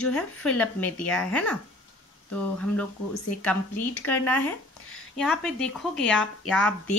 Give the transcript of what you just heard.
जो है फिलअप में दिया है ना, तो हम लोग को उसे कंप्लीट करना है। यहाँ पे देखोगे आप, या आप देख।